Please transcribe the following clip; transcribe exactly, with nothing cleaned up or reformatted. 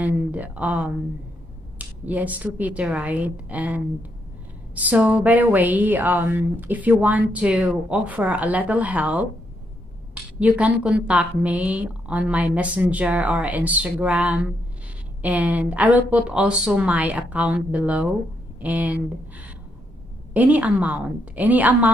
And um, yes, Lupita, right? And so, by the way, um, if you want to offer a little help, you can contact me on my Messenger or Instagram, and I will put also my account below. And any amount, any amount.